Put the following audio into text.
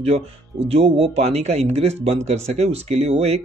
जो वो पानी का इंग्रेस बंद कर सके, उसके लिए वो एक।